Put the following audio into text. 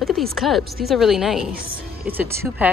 Look at these cups. These are really nice. It's a 2-pack.